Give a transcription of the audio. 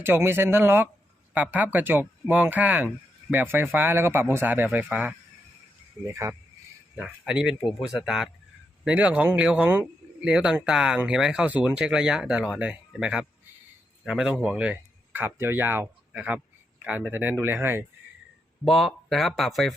กระจกมีcentral lock ปรับพับกระจกมองข้างแบบไฟฟ้าแล้วก็ปรับองศาแบบไฟฟ้า เห็นไหมครับ นะอันนี้เป็นปุ่ม push start ในเรื่องของเหลวของเหลวต่างๆ เห็นไหมเข้าศูนย์เช็คระยะตลอดเลยเห็นไหมครับ นะไม่ต้องห่วงเลย ขับยาวๆนะครับ การ maintenance ดูแลให้ เบาะนะครับ ปรับไฟ